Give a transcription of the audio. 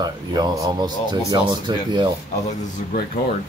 You almost took the L. I was like, this is a great card.